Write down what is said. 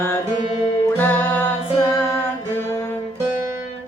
Karuna Sagar.